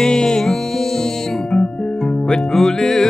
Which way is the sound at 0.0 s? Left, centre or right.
Centre.